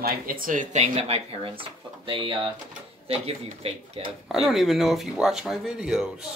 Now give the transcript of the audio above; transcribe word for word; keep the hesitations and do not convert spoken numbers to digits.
My, it's a thing that my parents put, they, uh, they give you fake gift. I don't even know if you watch my videos.